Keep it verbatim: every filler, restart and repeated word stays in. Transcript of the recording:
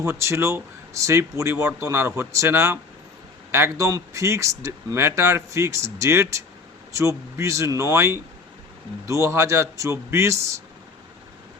হচ্ছিল, সেই পরিবর্তন আর হচ্ছে না। একদম fixed matter, fixed date, চব্বিশ নয় দু হাজার চব্বিশ।